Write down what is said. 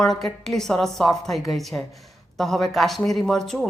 પણ કેટલી સરસ સોફ્ટ થઈ ગઈ છે. તો હવે કાશ્મીરી મરચું.